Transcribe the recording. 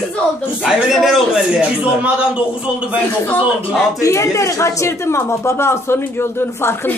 Oldum. Kaybeden ben oldum elle. 8 olmadan 9 oldu, ben 9 oldum. 6, Bir yerleri kaçırdım ama baban sonuncu olduğunu farkında.